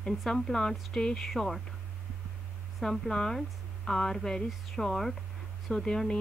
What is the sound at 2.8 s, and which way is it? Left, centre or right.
Speech, centre.